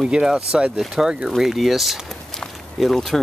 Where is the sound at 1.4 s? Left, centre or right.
Centre.